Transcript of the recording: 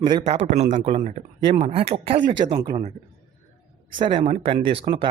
మీ దగ్గర paper pen ఉంది uncle అన్నాడు. ఏమన్నా అట్లా క్యాలిక్యులేట్ చేద్దాం అంకుల్ అన్నాడు. సరే ఏమని పెన్ తీసుకుని.